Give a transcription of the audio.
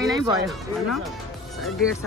नै भयो होइन, 1.5।